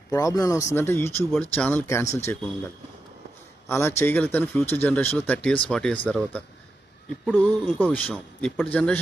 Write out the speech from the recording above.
Problem ఎలా వస్తుందంటే YouTube వాళ్ళు ఛానల్ క్యాన్సిల్ చేయకుండా ఉండాలి. అలా చేయగలుగుతాను ఫ్యూచర్ జనరేషన్లో 30 years 40 years తర్వాత. ఇప్పుడు ఇంకో విషయం, ఇప్పటి జనరేషన్.